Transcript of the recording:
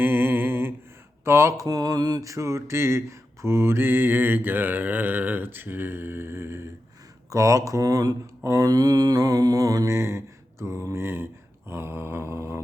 তখন ছুটি ফুরিয়ে গেছে, কখন অন্য মনে তুমি।